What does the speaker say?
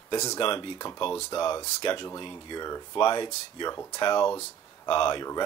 This is going to be composed of scheduling your flights, your hotels, your